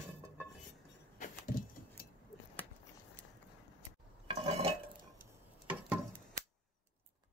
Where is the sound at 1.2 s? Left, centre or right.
Left.